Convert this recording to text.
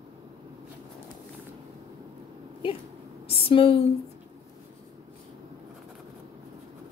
Yeah, smooth.